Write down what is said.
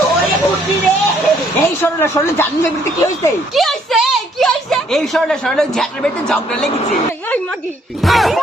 ওরে বুদ্ধি রে। এই সরলা সরলা, জানিস বাড়িতে কি হয়েছে? কি হইছে? কি হইছে? এই সরলা সরলা, ঝাঁটার বাড়িতে ঝগড়া লেগেছে। এই মাগি।